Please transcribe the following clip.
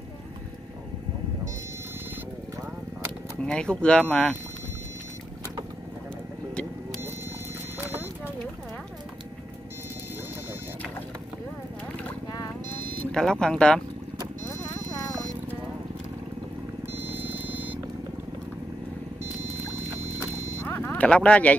Ngay khúc gom mà. Cá lóc hơn tôm. Cá lóc đó vậy.